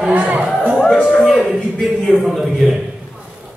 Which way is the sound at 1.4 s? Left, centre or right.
Centre.